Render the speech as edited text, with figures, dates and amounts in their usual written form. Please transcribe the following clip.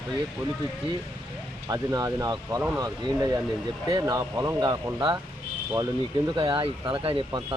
పోయి కొలిపిచ్చి అది నాది, నాకు పొలం నాకు చేయండి అని నేను చెప్తే, నా పొలం కాకుండా వాళ్ళు నీకెందుకయ్యా ఈ తలకాయ నొప్పి అంతా.